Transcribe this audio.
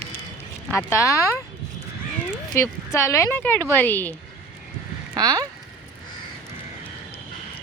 आता फिफ्थ चालू आहे ना कॅडबरी? हां.